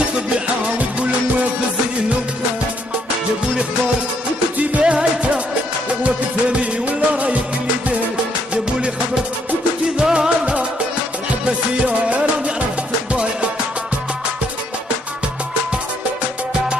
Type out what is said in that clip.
طبيعة وتقول ما في الزينة، جابوا لي أخبارك وكنتي بايتة، يا غواك ثاني ولا رأيك اللي دار. جابوا لي خبرك وكنتي ضالة، العباسية راني عرفت طبايعك.